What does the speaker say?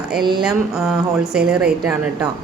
എല്ലാം wholesale rate ആണ് കേട്ടോ.